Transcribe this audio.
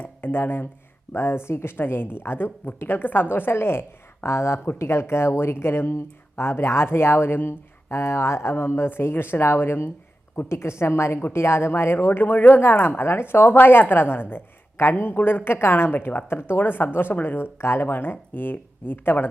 എന്താണ് ശ്രീകൃഷ്ണ ജയന്തി. അത് കുട്ടികൾക്ക് സന്തോഷമല്ലേ? കുട്ടികൾക്ക് ഒരിക്കലും രാധയാവലും ശ്രീകൃഷ്ണനാവലും കുട്ടിക്കൃഷ്ണന്മാരും കുട്ടിരാധന്മാരെയും റോഡിൽ മുഴുവൻ കാണാം. അതാണ് ശോഭായാത്ര എന്ന് പറയുന്നത്. കൺകുളിർക്കെ കാണാൻ പറ്റും. അത്രത്തോളം സന്തോഷമുള്ളൊരു കാലമാണ് ഈ ഇത്തവണ.